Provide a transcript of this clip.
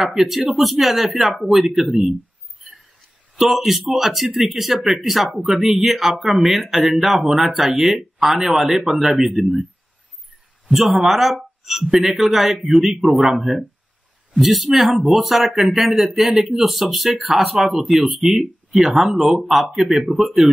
आपकी अच्छी है तो कुछ भी आ जाए फिर आपको कोई दिक्कत नहीं है। तो इसको अच्छी तरीके से प्रैक्टिस आपको करनी है, ये आपका मेन एजेंडा होना चाहिए आने वाले 15-20 दिन में। जो हमारा पिनेकल का एक यूनिक प्रोग्राम है जिसमें हम बहुत सारा कंटेंट देते हैं, लेकिन जो सबसे खास बात होती है उसकी कि हम लोग आपके पेपर को